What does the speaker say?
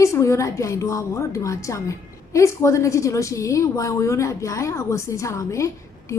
X ဝင်ရိုးနဲ့အပြိုင်သွားပေါ့နော်ဒီမှာကြာမယ်။ X coordinate ကြည့်ချင်လို့ရှိရင် y ဝင်ရိုးနဲ့အပြိုင်အောက်ကိုဆင်းချလာမယ်။ ဒီ